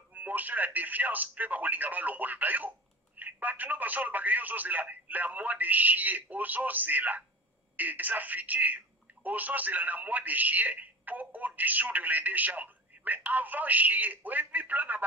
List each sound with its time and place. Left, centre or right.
0.1 s speech: right